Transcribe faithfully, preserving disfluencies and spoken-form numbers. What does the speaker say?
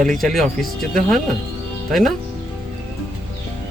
চালিয়ে চালিয়ে অফিস যেতে হয় না, তাই না?